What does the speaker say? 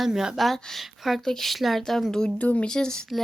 Ben farklı kişilerden duyduğum için sizlere.